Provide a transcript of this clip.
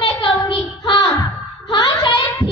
मैं कहूंगी हाँ हाँ, शायद।